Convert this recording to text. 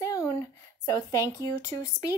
Soon. So thank you to Speedy.